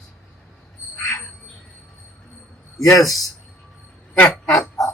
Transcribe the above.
Yes.